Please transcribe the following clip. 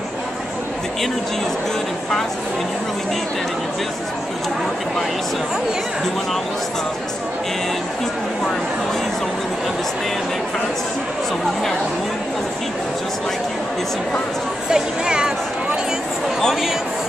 The energy is good and positive, and you really need that in your business because you're working by yourself, doing all this stuff, and people who are employees don't really understand that concept. So when you have a room full of people just like you, it's encouraging. So you have audience? Oh yeah.